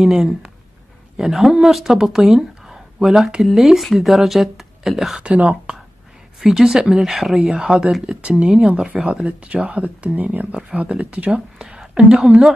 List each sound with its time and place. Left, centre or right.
0.0 s speech: centre
5.2 s speech: right
6.4 s speech: centre
7.3 s speech: centre
11.5 s a sound: centre